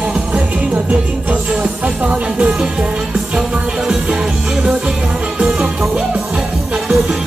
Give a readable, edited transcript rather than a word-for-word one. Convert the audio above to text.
ฉันจริงก็คือจิ้งจกไปตอนนั้นคือตุ๊กแกต้องมาต้นแกไม่รู้ตุ๊กแกคือตุ๊กตกฉันจริงก็คือจิ้ง